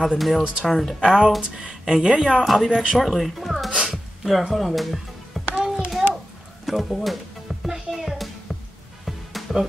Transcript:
How the nails turned out. And yeah, y'all, I'll be back shortly. Mom. Yeah, hold on, baby. I need help. Help with what? My hair. Oh,